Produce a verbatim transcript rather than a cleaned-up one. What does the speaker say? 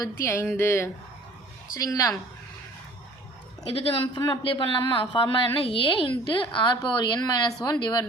இருபத்தி ஐந்து, சரிங்களா? இதுக்கு நம்ம ஃபார்முலா அப்ளை பண்ணலாமா? ஃபார்முலா என்ன? A into r power n minus one divide.